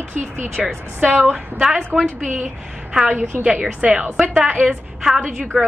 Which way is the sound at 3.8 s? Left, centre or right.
Right.